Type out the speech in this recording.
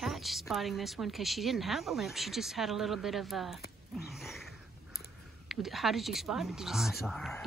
Catch spotting this one because she didn't have a limp. She just had a little bit of a. How did you spot it? Did you I saw her.